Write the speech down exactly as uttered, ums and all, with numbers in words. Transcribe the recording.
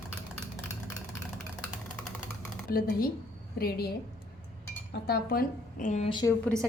आपलं दही रेडी आहे. आता आपण शेवपुरीसाठी.